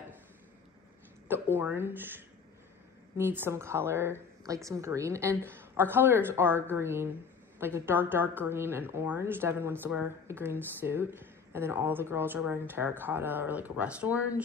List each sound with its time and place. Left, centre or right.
1.3 s a woman's voice: centre
3.2 s a woman's voice: centre